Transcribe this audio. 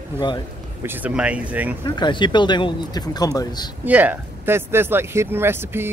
Right. Which is amazing. Okay, so you're building all different combos. Yeah, there's like hidden recipes.